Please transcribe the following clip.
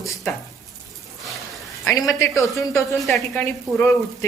टोचतात आणि मग ते टोचून टोचून त्या ठिकाणी पुरळ उठते.